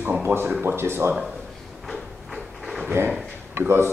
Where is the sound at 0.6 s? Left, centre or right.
Right.